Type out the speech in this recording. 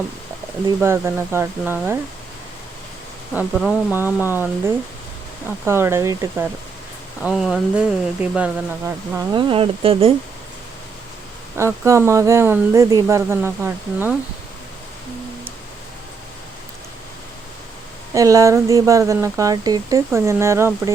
தீபாராதனை காட்டினாங்க. அப்புறம் மாமா வந்து அக்காவோட வீட்டுக்காரர் அவங்க வந்து தீபாராதனை காட்டினாங்க. அடுத்தது அக்கா மகன் வந்து தீபாராதனை காட்டினான். எல்லோரும் தீபாராதனை காட்டிட்டு கொஞ்ச நேரம் அப்படி.